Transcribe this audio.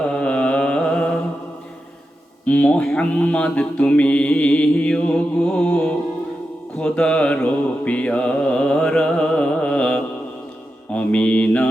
মোহাম্মদ তুমি ওগো খোদার পিয়ারা, আমিনা।